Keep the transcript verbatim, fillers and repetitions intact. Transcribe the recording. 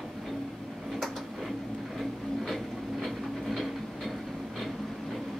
(no speech)